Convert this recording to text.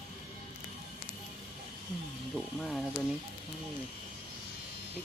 ดุมากครับตัวนี้